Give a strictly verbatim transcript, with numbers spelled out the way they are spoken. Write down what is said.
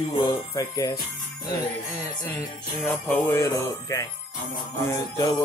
You up, fake ass. Mm, mm, mm, mm, I pull it up, gang. Mm, double.